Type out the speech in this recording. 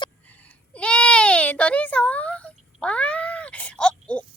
นี่ ตัวที่สองว้าวโอ้โอ้